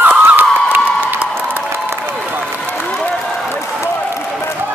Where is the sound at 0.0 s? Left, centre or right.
Right.